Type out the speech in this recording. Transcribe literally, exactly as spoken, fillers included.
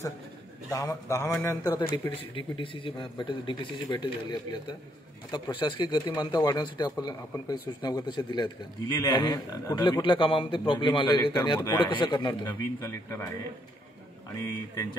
दहा दहा महिन्यानंतर आता डीपीडीसी डीपीडीसीची बैठक डीपीसीची बैठक झाली आपली. आता आता प्रशासकीय गतिमानता वाढवण्यासाठी आपण आपण काही सूचना वगैरे तशा दिल्या आहेत का? दिलेल्या आहेत. कुठल्या कुठल्या कामामध्ये प्रॉब्लेम आलेले आहेत आणि आता पुढे कसं करणार तुम्ही? नवीन कलेक्टर आहे आणि त्यांच्या.